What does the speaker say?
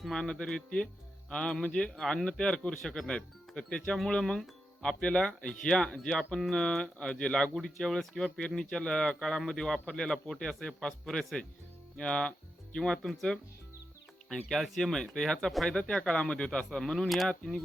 अन्नद्रव्य ते म्हणजे अन्न तयार करू शकत नाहीत. तर त्याच्यामुळं मग आपल्याला ह्या जे आपण जे लागवडीच्या वेळेस किंवा पेरणीच्या काळामध्ये वापरलेला पोटॅश आहे, फॉस्फरस आहे किंवा तुमचं कॅल्शियम आहे, तर ह्याचा फायदा त्या काळामध्ये होत असतात. म्हणून या तिन्ही.